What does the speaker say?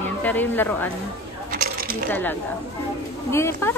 Pero yung laruan, hindi talaga. Hindi, parang